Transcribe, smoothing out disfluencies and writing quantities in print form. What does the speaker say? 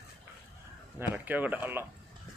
ഇറക്കി നോക്കട്ടെ വെള്ളം.